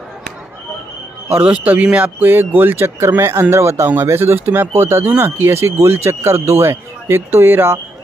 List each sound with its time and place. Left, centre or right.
1.4 s speech: centre